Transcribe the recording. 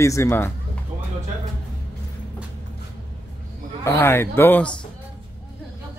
¿Cómo dijo Chepe? Ay, dos.